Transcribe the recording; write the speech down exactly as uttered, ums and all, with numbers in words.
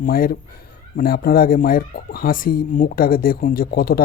মায়ের মানে আপনারা আগে মায়ের হাসি মুখটাকে দেখুন যে কতটা।